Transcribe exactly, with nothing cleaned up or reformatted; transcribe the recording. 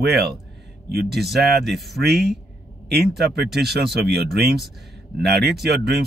Well, you desire the free interpretations of your dreams, narrate your dreams.